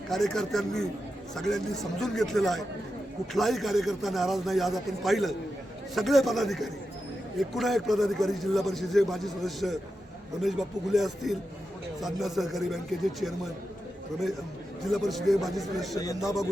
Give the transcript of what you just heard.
कार्यकर्त्यांनी सगळ्यांनी समजून घेतलेला आहे. कुठलाही कार्यकर्ता नाराज नाही. आज आपण पाहिलं, सगळे पदाधिकारी, एकूण एक पदाधिकारी, जिल्हा परिषदेचे माजी सदस्य रमेश बापू घुले असतील, साधना सहकारी बँकेचे चेअरमन रमेश, जिल्हा परिषदेचे माजी सदस्य नंदाबा.